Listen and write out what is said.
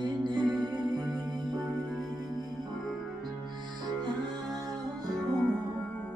I'll hold.